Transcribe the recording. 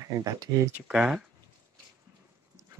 Ini tadi juga.